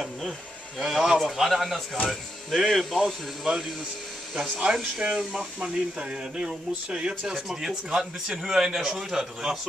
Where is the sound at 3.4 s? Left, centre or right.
Centre.